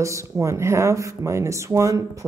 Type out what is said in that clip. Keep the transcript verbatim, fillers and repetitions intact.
Plus one half minus one.